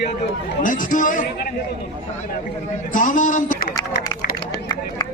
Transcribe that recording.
Next Kamaram.